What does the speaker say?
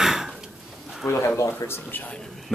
We don't have long for in China.